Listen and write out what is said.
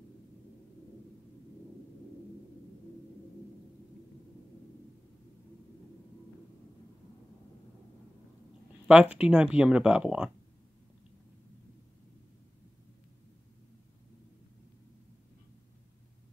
5:59 p.m. in Babylon.